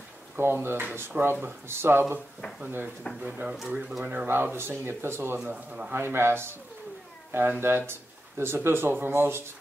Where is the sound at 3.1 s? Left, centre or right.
Left.